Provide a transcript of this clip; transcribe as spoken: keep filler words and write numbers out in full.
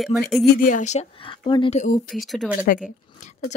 মানে এগিয়ে দিয়ে আসা আমার না একটা অভ্যেস ছোটোবেলা থেকে। তো।